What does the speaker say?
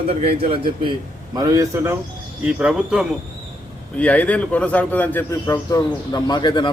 అందరూ గ్రహించాలని చెప్పి మనవి చేస్తున్నాం. ఈ ప్రభుత్వం ఈ 5 ఏళ్ళు కొనసాగుతుందని చెప్పి ప్రభుత్వం మాకైతే.